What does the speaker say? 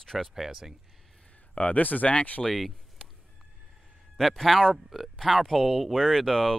Trespassing. This is actually that power pole where the